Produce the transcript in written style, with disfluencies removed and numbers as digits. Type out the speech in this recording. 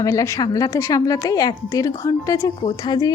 ঝামেলা সামলাতে সামলাতেই 1-1.5 ঘন্টা যে কোথা দিয়ে।